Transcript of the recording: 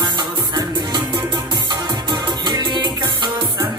Hilinka toosan.